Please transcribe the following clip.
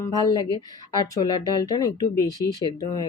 ভাল লাগে। আর ছোলার ডালটা না একটু বেশিই সেদ্ধ হয়ে।